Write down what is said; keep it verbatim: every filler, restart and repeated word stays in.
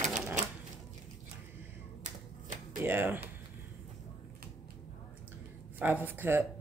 I don't know. Yeah. Five of Cups.